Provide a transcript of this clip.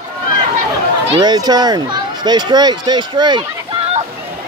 You ready to turn? Stay straight, stay straight.